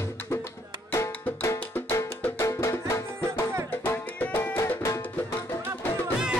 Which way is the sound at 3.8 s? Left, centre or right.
Left.